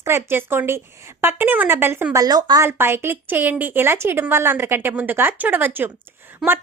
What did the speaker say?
Subscribe చేసుకోండి. పక్కనే ఉన్న బెల్ సింబల్లో ఆల్ పై క్లిక్ చేయండి. ఇలా చేయడం వల్ల అందరికంటే ముందుగా చూడవచ్చు.